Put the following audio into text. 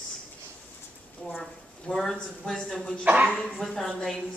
Or words of wisdom would you leave with our ladies?